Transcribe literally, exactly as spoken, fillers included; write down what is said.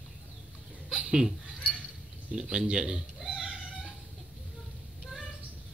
Hmm. Dia nak panjat ni.